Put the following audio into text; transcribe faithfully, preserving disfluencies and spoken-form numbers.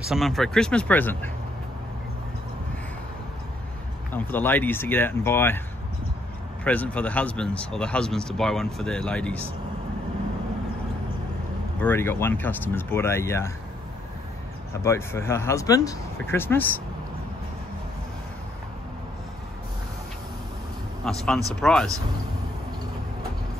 Someone for a Christmas present. Um, for the ladies to get out and buy a present for the husbands, or the husbands to buy one for their ladies. I've already got one customer's bought a, uh, a boat for her husband for Christmas. Nice fun surprise.